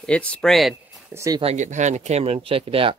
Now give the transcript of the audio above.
It's spread. Let's see if I can get behind the camera and check it out.